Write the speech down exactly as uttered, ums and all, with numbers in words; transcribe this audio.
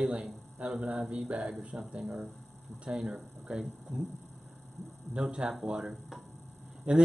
Saline out of an I V bag or something or container, okay? No tap water. And then.